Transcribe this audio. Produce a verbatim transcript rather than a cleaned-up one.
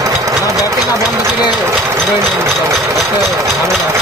না ব্যাকে না বন্ধ থেকে ঘুরে নিয়ে নিতে হবে, ঝামেলা।